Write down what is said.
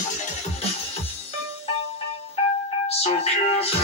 So kiss.